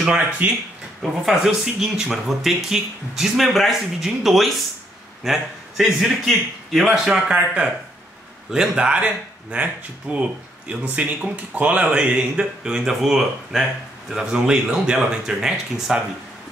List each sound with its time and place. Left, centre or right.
0.0 s speech: centre
1.0 s a man's voice: centre
7.1 s a man's voice: centre